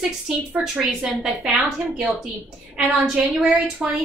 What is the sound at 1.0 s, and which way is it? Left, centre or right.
A woman's voice, centre.